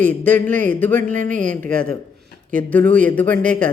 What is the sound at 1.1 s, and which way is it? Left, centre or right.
Speech, right.